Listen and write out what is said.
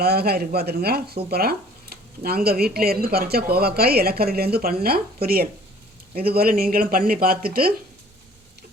அழகாக இருக்குது பார்த்துருங்க, சூப்பராக. நாங்கள் வீட்டில் இருந்து பறித்த கோவக்காய் இலக்கறிலேருந்து பண்ண பொரியல். இதுபோல் நீங்களும் பண்ணி பார்த்துட்டு.